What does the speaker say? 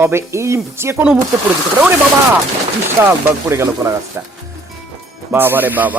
তবে এই যে কোনো মুহূর্তে পড়ে যেতে পারে। ওরে বাবা, বিশাল ভাবে পড়ে গেল কলা গাছটা। বাবারে বাবা।